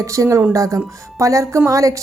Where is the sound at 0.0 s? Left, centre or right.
Right.